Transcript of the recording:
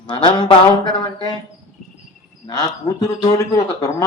మనం బాగుండడం అంటే నా కూతురు జోలికి ఒక.